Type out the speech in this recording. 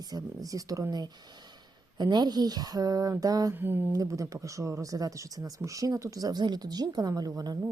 Зі сторони енергій. Да, не будемо поки що розглядати, що це у нас мужчина. Тут взагалі тут жінка намальована. Ну,